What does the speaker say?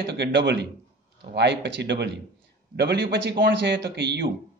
તો કે ડબલ્યુ. તો વાય પછી ડબલ્યુ. ડબલ્યુ પછી કોણ છે? તો કે યુ.